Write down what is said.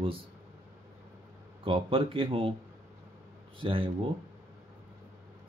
वो कॉपर के हों, चाहे वो।